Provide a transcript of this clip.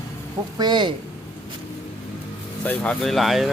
บุฟเฟ่ ใส่ผักหลายๆ